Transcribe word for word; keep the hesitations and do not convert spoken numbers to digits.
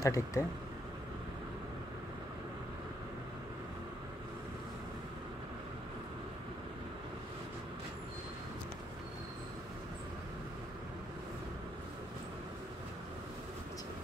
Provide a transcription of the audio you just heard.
टेकते.